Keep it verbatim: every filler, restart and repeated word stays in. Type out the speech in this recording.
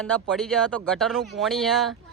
અંદર પડી જાય તો ગટરનું પાણી હે.